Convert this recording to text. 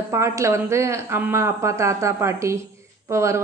பாட்டில் வந்து அம்மா, அப்பா, தாத்தா, பாட்டி இப்போ வருவாங்க.